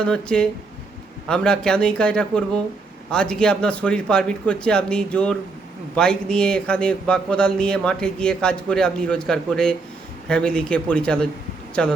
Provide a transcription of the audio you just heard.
হচ্ছে আমরা কেন এই কাজটা করব? আজকে আপনার শরীর পারমিট করছে, আপনি জোর বাইক নিয়ে এখানে বা কোদাল নিয়ে মাঠে গিয়ে কাজ করে আপনি রোজগার করে ফ্যামিলিকে পরিচালনা।